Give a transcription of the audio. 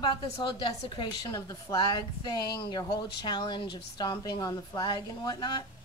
About this whole desecration of the flag thing, your whole challenge of stomping on the flag and whatnot.